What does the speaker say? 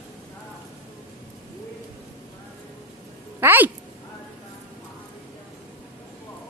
Hey!